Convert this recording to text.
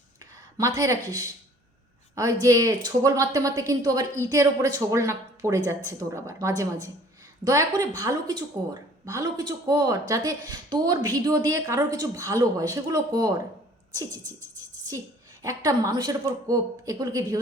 মাথায় রাখিস, ওই যে ছোবল মারতে মারতে কিন্তু আবার ইটের ওপরে ছোবল না পড়ে যাচ্ছে তোর আবার মাঝে মাঝে। দয়া করে ভালো কিছু কর, ভালো কিছু কর, যাতে তোর ভিডিও দিয়ে কারোর কিছু ভালো হয়, সেগুলো কর। ছি ছি ছি ছি ছি ছি, ছি, একটা মানুষের ওপর কোপ, এগুলোকে ভিউ।